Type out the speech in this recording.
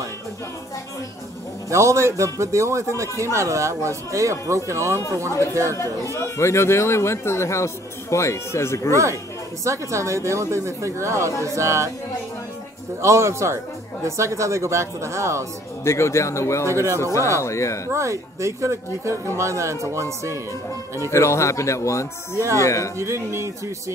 But the only thing that came out of that was a broken arm for one of the characters. Wait, no, they only went to the house twice as a group. Right. The second time, the only thing they figure out is that... Oh, I'm sorry. The second time they go back to the house... They go down the well. They go down the well. Finale, yeah. Right. You could have combined that into one scene. And you it all happened at once. Yeah. You didn't need two scenes.